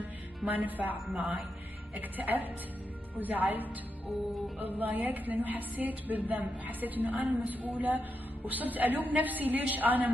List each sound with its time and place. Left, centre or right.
0.5 s a woman's voice: right